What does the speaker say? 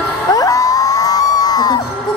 약간 한국.